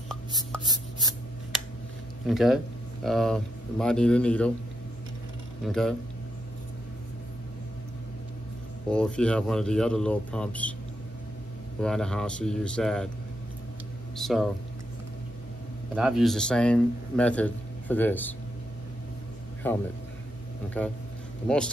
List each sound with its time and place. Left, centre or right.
0.7 s a sound: centre
2.2 s speech: centre
5.7 s speech: centre
8.9 s speech: centre
11.8 s speech: centre
14.1 s speech: centre
15.9 s speech: centre
19.6 s speech: centre